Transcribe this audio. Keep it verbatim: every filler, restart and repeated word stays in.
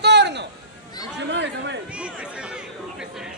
Сторону! Нажимай, давай.